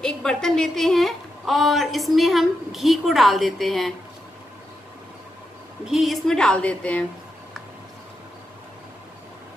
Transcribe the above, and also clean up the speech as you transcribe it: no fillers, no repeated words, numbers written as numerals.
एक बर्तन लेते हैं और इसमें हम घी को डाल देते हैं। घी इसमें डाल देते हैं।